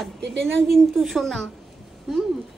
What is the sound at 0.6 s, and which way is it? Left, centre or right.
Speech, centre.